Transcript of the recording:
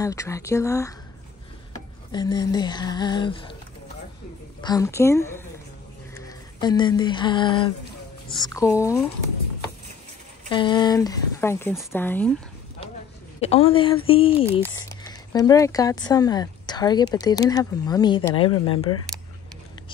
Have Dracula, and then they have pumpkin, and then they have skull and Frankenstein. Oh, they have these. Remember I got some at Target, but they didn't have a mummy that I remember.